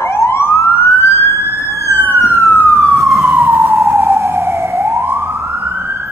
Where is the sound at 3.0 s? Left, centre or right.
Centre.